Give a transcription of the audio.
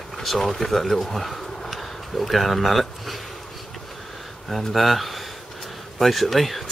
So I'll give that little gal a mallet, and basically.